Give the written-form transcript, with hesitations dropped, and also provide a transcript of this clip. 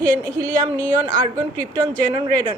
Helium, neon, argon, krypton, xenon, radon.